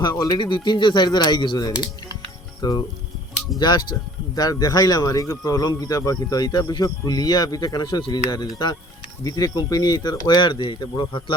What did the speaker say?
Already দুই তিনজন চারিজন I গেছে আর। তো জাস্ট দেখাইলাম আর এই প্রবলেম কিতা বা কিতা, এটা বিষয় খুলিয়া ভিতরে কানেকশন ছিঁড়ি যায়, যেটা ভিতরে কোম্পানি এটার ওয়ার দেয়, এটা বড় পাতলা।